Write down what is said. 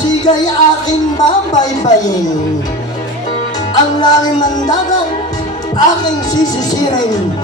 Sigay aking babaybayin. Ang lalim ng dagat aking sisisirin.